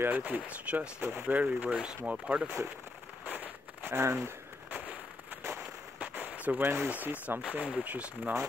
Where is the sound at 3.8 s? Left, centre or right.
Right.